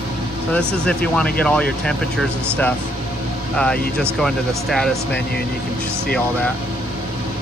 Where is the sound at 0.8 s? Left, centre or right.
Centre.